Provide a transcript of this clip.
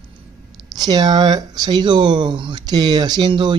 Se ha ido haciendo.